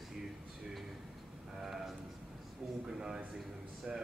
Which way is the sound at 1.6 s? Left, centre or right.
Centre.